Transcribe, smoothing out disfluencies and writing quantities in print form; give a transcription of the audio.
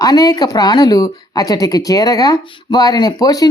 అనేక ప్రాణులు అచటికి చేరగా వారిని.